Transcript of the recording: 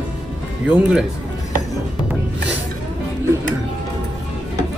4ぐらいです。